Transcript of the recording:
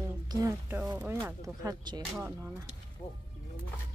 Kia đâu ở nhà tụ khách chỉ họ nó nè.